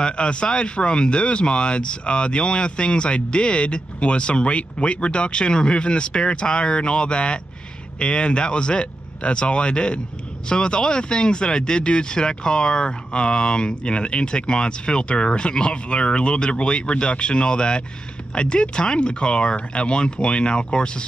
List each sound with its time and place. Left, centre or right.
0.0 s speech: left